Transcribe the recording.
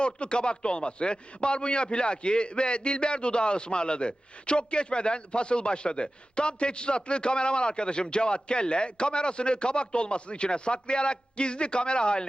Yoğurtlu kabak dolması, barbunya plaki ve dilber dudağı ısmarladı. Çok geçmeden fasıl başladı. Tam teçhizatlı kameraman arkadaşım Cevat Kelle kamerasını kabak dolmasının içine saklayarak gizli kamera haline